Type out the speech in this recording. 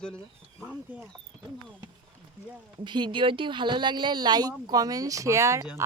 ভিডিওটি ভালো লাগলে like, comment, share.